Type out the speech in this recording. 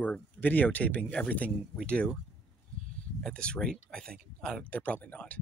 We're videotaping everything we do at this rate, I think. They're probably not.